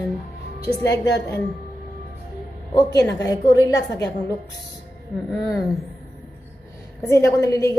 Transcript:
Just like that and okay na kaya ko, relax na kaya akong looks. Kasi hindi ako naliligo.